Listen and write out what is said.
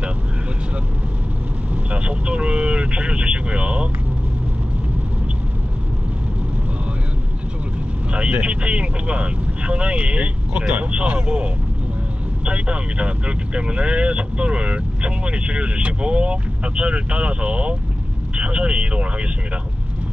멋지다. 자, 속도를 줄여주시고요. 아, 이건 이쪽으로 자, 이 네. 피트인 구간 상당히 꺾여요. 협소하고 타이트합니다. 그렇기 때문에 속도를 충분히 줄여주시고 앞차를 따라서 천천히 이동을 하겠습니다.